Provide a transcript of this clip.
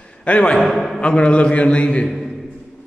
Anyway, I'm going to love you and leave you.